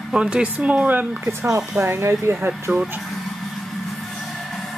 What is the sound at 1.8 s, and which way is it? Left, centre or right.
Speech, right.